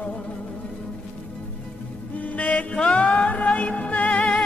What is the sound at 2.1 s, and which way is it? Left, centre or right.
Music, left.